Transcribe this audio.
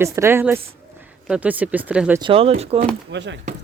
Підстриглись, Златусі підстригли чолочку. Вважай.